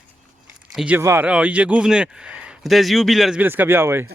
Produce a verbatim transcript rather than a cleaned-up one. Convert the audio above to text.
Idzie war, o, idzie główny, to jest jubiler z Bielska Białej.